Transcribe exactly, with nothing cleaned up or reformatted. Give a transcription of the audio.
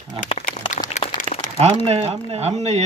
हमने हमने।